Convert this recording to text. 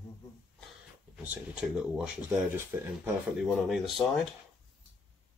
You can see the two little washers there just fit in perfectly, one on either side.